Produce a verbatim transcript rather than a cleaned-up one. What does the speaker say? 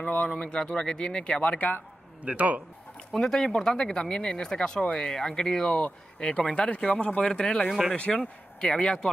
Nueva nomenclatura que tiene, que abarca de todo. Un detalle importante que también en este caso eh, han querido eh, comentar es que vamos a poder tener la misma Sí. conexión que había actualmente.